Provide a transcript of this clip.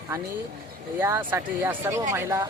आणि यासाठी या सर्व महिला.